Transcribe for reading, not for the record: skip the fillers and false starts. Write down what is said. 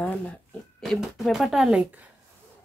Tumepata like.